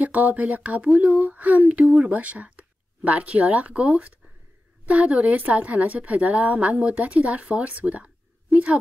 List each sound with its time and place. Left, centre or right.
0.0 s a woman's voice: right